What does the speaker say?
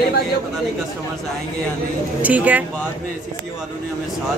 पता नहीं कस्टमर्स आएंगे या नहीं। ठीक है। बाद में SECO वालों ने हमें साथ।